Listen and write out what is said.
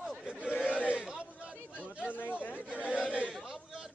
బాబు గారి.